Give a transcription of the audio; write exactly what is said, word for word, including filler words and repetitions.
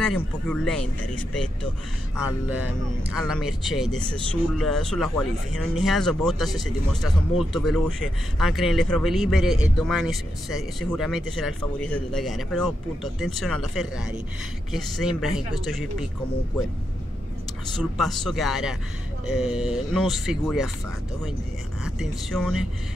Un po' più lenta rispetto al, alla Mercedes sul, sulla qualifica. In ogni caso Bottas si è dimostrato molto veloce anche nelle prove libere e domani sicuramente sarà il favorito della gara, però appunto attenzione alla Ferrari che sembra che in questo G P comunque sul passo gara eh, non sfiguri affatto, quindi attenzione.